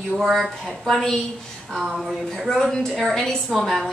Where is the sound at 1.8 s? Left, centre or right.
Centre.